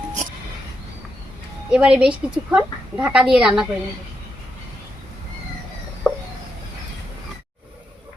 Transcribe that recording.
এবারে বেশ কিছুক্ষণ ঢাকা দিয়ে রান্না করে নেব।